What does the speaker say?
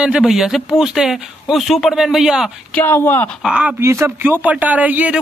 से भैया से पूछते हैं, ओ सुपरमैन भैया क्या हुआ, आप ये सब क्यों पलटा रहे हैं? ये देखो।